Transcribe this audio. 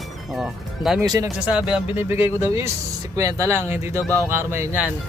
Oh, ang dami kasi nagsasabi, ang binibigay ko daw is 50 lang, hindi daw ba ako karma yun yan.